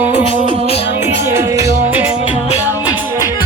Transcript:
દેવીઓ.